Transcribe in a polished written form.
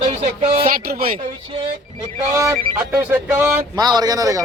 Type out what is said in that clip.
60 रुपये. 51, 2851. मावावर घेणार आहे का?